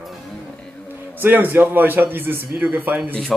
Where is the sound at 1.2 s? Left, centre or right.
Right.